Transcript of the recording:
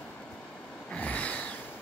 (no speech)